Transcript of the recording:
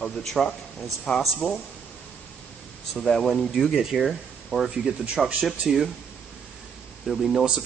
of the truck as possible, so that when you do get here, or if you get the truck shipped to you, there'll be no surprise.